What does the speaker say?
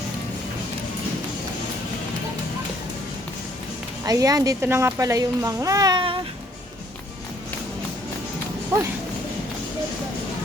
Ayan, dito na nga pala yung mga... Uy.